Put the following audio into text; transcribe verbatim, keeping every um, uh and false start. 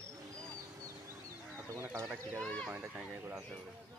এতক্ষণে কাদাটা ক্লিয়ার হয়ে যায়, পানিটা চাই চাই করে আসতে হবে।